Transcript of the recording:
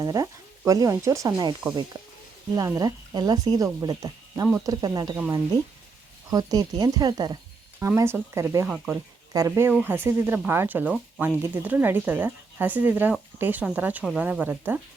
ಅಂದ್ರೆ ಒಲೆ ಒಂಚೂರು ಸಣ್ಣ ಇಟ್ಕೋಬೇಕು, ಇಲ್ಲ ಅಂದ್ರೆ ಎಲ್ಲ ಸೀದೋಗ್ಬಿಡುತ್ತೆ. ನಮ್ಮ ಉತ್ತರ ಕರ್ನಾಟಕ ಮಂದಿ ಹೊತ್ತೈತಿ ಅಂತ ಹೇಳ್ತಾರೆ. ಆಮೇಲೆ ಸ್ವಲ್ಪ ಕರಿಬೇವು ಹಾಕೋರಿ. ಕರಿಬೇವು ಹಸಿದಿದ್ರೆ ಭಾಳ ಚಲೋ, ಒಣಗಿದ್ದಿದ್ರು ನಡೀತದೆ. ಹಸಿದಿದ್ರೆ ಟೇಸ್ಟ್ ಒಂಥರ ಚಲೋನೇ ಬರುತ್ತೆ.